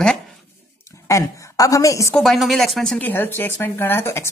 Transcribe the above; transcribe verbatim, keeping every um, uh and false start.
है एन। अब हमें इसको बाइनोमियल एक्सपेंशन की हेल्प से एक्सपेंड करना है, तो।